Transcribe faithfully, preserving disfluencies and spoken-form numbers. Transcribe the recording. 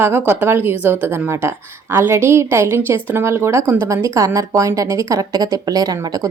బాగా కొత్త వాళ్ళకి యూజ్ అవుతుంది అనమాట. ఆల్రెడీ టైలరింగ్ చేస్తున్న వాళ్ళు కూడా కొంతమంది కార్నర్ పాయింట్ అనేది కరెక్ట్గా తిప్పలేరు అనమాట.